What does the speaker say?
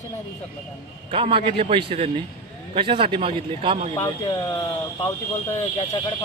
नाही देऊ शकलो त्यांना. का मागितले पैसे त्यांनी? कशासाठी मागितले? का मागितले? पावती बोलतोय ज्याच्याकडे.